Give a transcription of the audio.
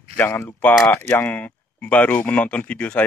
Jangan lupa yang baru menonton video saya.